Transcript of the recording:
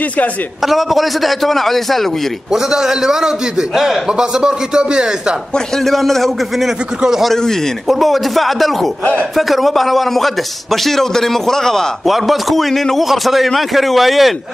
Heshiiskaasi? 213 codaysaa lagu yidhi. War saddex xildhibaanoo diiday ma baasaboorka Itoobiya ay haystaan? War xildhibaanada ha u gafinina, fikirkooda xoray u yihiin. Warbowa, difaaca dalku fakar uma baahna, waana muqadas. Bashiirow, dani ma kula qabaa? Waar bad kuwii nin ugu qabsaday imaan kari waayeen.